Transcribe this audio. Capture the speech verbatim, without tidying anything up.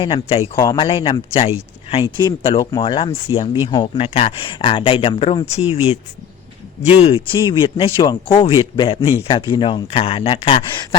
นำใจขอมาไล่นำใจให้ทีมตลกหมอลำเสียงวิหกนะคะอ่าได้ดำรงชีวิต ยื้อชีวิตในช่วงโควิดแบบนี้ค่ะพี่น้องค่ะนะคะ